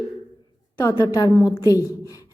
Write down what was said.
ততটার মধ্যেই।